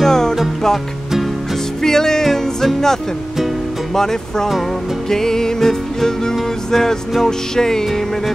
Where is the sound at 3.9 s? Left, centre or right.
Centre.